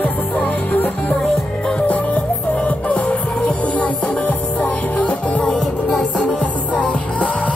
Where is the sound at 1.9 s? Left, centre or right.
Left.